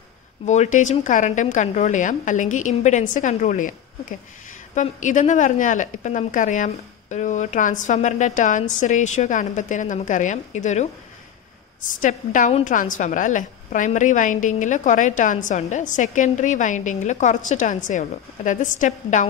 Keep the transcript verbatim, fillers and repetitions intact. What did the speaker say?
വോൾട്ടേജും കറണ്ടും കൺട്രോൾ ചെയ്യാം, അല്ലെങ്കിൽ ഇമ്പിഡൻസ് കൺട്രോൾ ചെയ്യാം. ഓക്കെ, അപ്പം ഇതെന്ന് പറഞ്ഞാൽ ഇപ്പം നമുക്കറിയാം, ഒരു ട്രാൻസ്ഫോമറിന്റെ ടേൺസ് റേഷ്യോ കാണുമ്പോഴത്തേനും നമുക്കറിയാം ഇതൊരു step down transformer അല്ലേ. പ്രൈമറി വൈൻഡിങ്ങിൽ കുറേ ടേൺസ് ഉണ്ട്, സെക്കൻഡറി വൈൻഡിങ്ങിൽ കുറച്ച് ടേൺസേ ഉള്ളൂ. അതായത് സ്റ്റെപ്പ് ഡൗൺ.